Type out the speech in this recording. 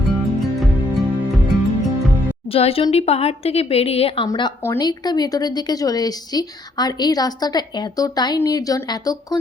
জয়চণ্ডী পাহাড় থেকে বেরিয়ে আমরা অনেকটা ভেতরের দিকে চলে এসেছি। আর এই রাস্তাটা এতটাই নির্জন, এতক্ষণ।